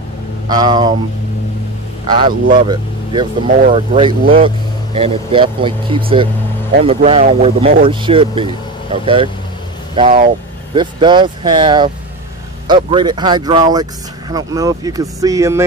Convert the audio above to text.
I love it. Gives the mower a great look, and it definitely keeps it on the ground where the mower should be, okay? Now, this does have upgraded hydraulics. I don't know if you can see in